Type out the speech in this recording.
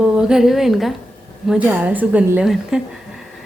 વઘાર્યું હોય ને કા મજા આવે સુગંધ લેવાની.